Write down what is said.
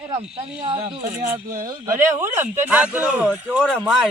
રમતા નહીં આવડતું. અરે હું રમતો આ પેલો ચોર રમાય.